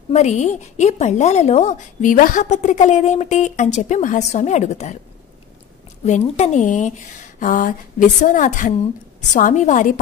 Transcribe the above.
మరి ఈ పళ్ళాలలో వివాహ పత్రిక లేదేమిటి అని చెప్పి మహాస్వామి అడుగుతారు. వెంటనే ఆ విశ్వనాథన్ స్వామివారి